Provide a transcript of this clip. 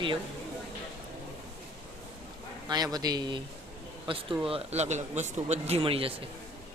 અહીંયા બધી વસ્તુ, અલગ અલગ વસ્તુ બધી મળી જશે.